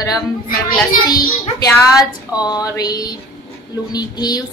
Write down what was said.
गरम लस्सी, प्याज और लूनी घी।